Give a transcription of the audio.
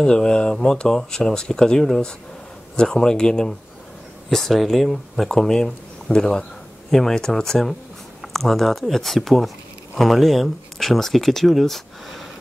והמוטו של המזקקת יוליוס זה חומרי גלם ישראלים מקומיים בלבד. אם הייתם רוצים לדעת את סיפור המלא של מזקקת יוליוס,